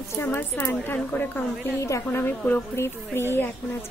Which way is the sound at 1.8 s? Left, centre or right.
Left.